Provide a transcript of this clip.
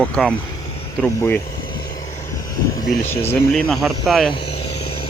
Бокам труби більше землі нагортає.